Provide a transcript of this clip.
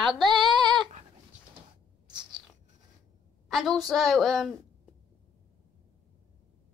Out there. And also,